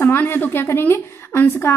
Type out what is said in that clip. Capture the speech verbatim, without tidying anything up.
समान है तो क्या करेंगे, अंश का।